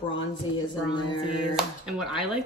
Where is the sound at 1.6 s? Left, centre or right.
Centre.